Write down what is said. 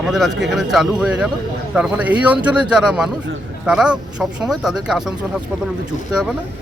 আমাদের আজকে এখানে চালু হয়ে গেল। তার ফলে এই অঞ্চলের যারা মানুষ তারা সবসময় তাদেরকে আসানসোল হাসপাতাল অবধি ছুটতে হবে না।